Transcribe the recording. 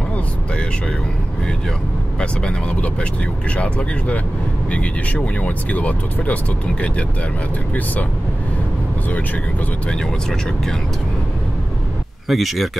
Az teljesen jó. Így persze benne van a budapesti jó kis átlag is, de még így is jó, 8 kW-ot fogyasztottunk, egyet termeltünk vissza, a zöldségünk az 58-ra csökkent. Meg is érkeztünk.